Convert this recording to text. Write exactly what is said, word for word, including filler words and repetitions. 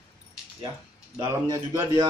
Ya, dalamnya juga dia.